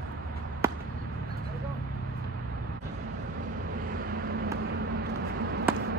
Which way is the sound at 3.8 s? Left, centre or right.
Right.